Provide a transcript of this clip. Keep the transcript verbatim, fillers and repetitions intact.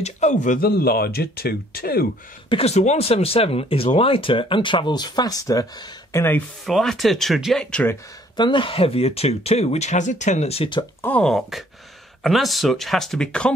Over the larger two two, because the one seven seven is lighter and travels faster in a flatter trajectory than the heavier two two, which has a tendency to arc and as such has to be